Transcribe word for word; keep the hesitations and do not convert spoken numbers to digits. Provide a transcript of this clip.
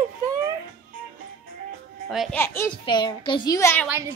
Fair? Alright, yeah, it's fair, because you are one.